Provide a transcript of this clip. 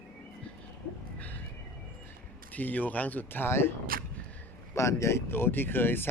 ที่อยู่ครั้งสุดท้าย บ้านใหญ่โตที่เคยส